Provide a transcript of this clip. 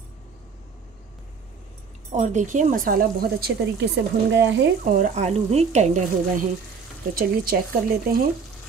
और देखिए मसाला बहुत अच्छे तरीके से भुन गया है और आलू भी टेंडर हो गए हैं। तो चलिए चेक कर लेते हैं।